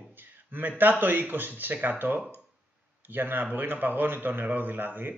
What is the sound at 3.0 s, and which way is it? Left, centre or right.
Speech, right.